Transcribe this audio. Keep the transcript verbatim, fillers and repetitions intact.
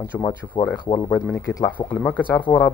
أنتم تشوفوا الاخوان البيض ملي كيطلع فوق الماء كتعرفوا راه.